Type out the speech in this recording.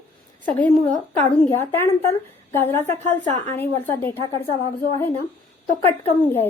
सगळी मुळं काढून घ्या. त्यानंतर गाजराचा खालचा आणि वरचा देठाकडचा भाग जो आहे ना तो कट करून घ्यायचा.